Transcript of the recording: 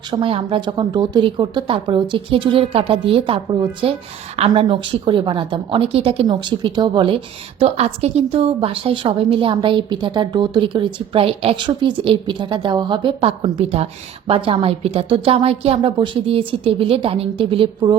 সময় আমরা যখন ডো তৈরি করতো, তারপরে হচ্ছে খেজুরের কাঁটা দিয়ে তারপরে হচ্ছে আমরা নকশি করে বানাতাম। অনেকে এটাকে নকশি পিঠাও বলে। তো আজকে কিন্তু বাসায় সবাই মিলে আমরা এই পিঠাটা ডো তৈরি করেছি। প্রায় 100 পিস এই পিঠাটা দেওয়া হবে, পাক্কন পিঠা বা জামাই পিঠা। তো জামাইকে আমরা বসিয়ে দিয়েছি টেবিলে, ডাইনিং টেবিলে পুরো।